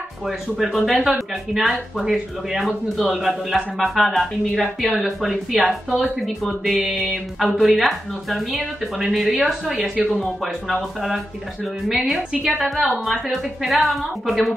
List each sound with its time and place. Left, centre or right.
0.2 s speech: centre
12.2 s a woman's voice: centre
12.8 s speech: centre